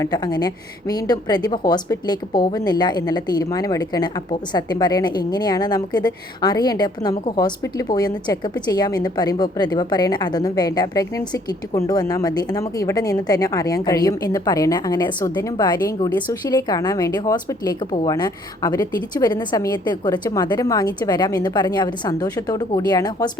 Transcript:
അങ്ങനെ വീണ്ടും പ്രതിഭ ഹോസ്പിറ്റലിലേക്ക് പോകുന്നില്ല എന്നുള്ള തീരുമാനമെടുക്കുകയാണ്. അപ്പോൾ സത്യം പറയണ, എങ്ങനെയാണ് നമുക്കിത് അറിയേണ്ടത്? അപ്പോൾ നമുക്ക് ഹോസ്പിറ്റലിൽ പോയി ഒന്ന് ചെക്കപ്പ് ചെയ്യാമെന്ന് പറയുമ്പോൾ പ്രതിഭ പറയണ, അതൊന്നും വേണ്ട, പ്രഗ്നൻസി കിറ്റ് കൊണ്ടുവന്നാൽ മതി, നമുക്ക് ഇവിടെ നിന്ന് തന്നെ അറിയാൻ കഴിയും എന്ന് പറയണേ. അങ്ങനെ സുധനും ഭാര്യയും കൂടി സുശീലയെ കാണാൻ വേണ്ടി ഹോസ്പിറ്റലിലേക്ക് പോവാണ്. അവർ തിരിച്ചു വരുന്ന സമയത്ത് കുറച്ച് മധുരം വാങ്ങിച്ച് വരാം എന്ന് പറഞ്ഞ് അവർ സന്തോഷത്തോടു കൂടിയാണ്.